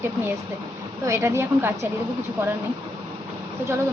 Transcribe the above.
Tape নিয়ে এসছে, তো এটা দিয়ে এখন কাজ চালিয়ে দেবো, কিছু করার নেই। তো চলো।